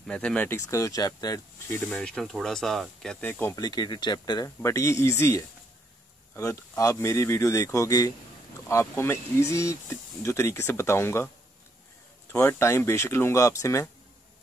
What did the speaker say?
Mathematics का जो chapter है थ्री डायमेंशनल, थोड़ा सा कहते हैं कॉम्प्लिकेटेड चैप्टर है, बट ये इजी है। अगर आप मेरी वीडियो देखोगे तो आपको मैं इजी जो तरीके से बताऊंगा, थोड़ा टाइम बेशक लूँगा आपसे मैं।